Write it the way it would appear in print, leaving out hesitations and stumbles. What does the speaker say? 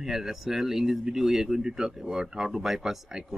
Here Russell. In this video we are going to talk about how to bypass iCall.